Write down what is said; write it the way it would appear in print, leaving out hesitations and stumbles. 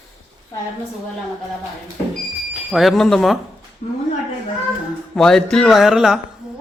വയറിന് സുഖമില്ലാന്നൊക്കെ അതാ പറയുന്നത്. വയറിനെന്തമ്മാ? വയറ്റിൽ വയറലാ.